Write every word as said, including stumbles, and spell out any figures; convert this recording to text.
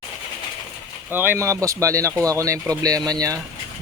Okay mga boss, bali nakuha ko na yung problema niya.